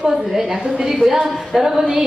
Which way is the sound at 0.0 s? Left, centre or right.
Centre.